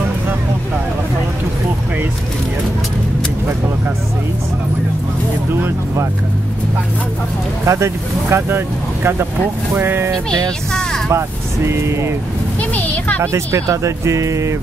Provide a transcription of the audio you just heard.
Vamos apontar. Ela falou que o porco é esse primeiro. A gente vai colocar 6 e duas vacas. Cada porco é 10 bahts e cada espetada de